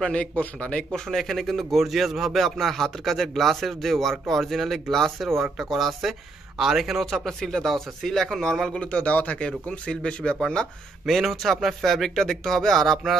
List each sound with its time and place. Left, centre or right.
0.0 s speech: left
1.1 s speech: centre
8.6 s speech: left
9.4 s speech: left
11.1 s speech: centre